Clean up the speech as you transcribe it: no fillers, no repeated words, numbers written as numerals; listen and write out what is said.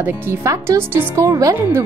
The key factors to score well in the